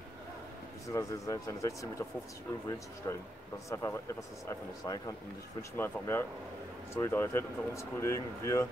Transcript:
Beziehungsweise seine 16,50 Meter irgendwo hinzustellen. Das ist einfach etwas, das einfach nicht sein kann. Und ich wünsche mir einfach mehr Solidarität unter uns Kollegen. Wir